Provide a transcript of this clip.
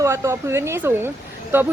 ตัวพื้นนี่สูงตัว